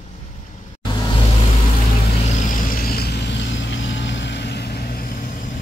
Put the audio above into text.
(no speech)